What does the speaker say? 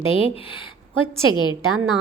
ഒച്ച കേട്ടാൽ.